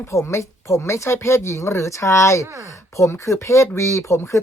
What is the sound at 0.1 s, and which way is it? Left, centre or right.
Speech, left.